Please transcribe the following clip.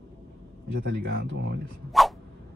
Já tá ligado, olha só.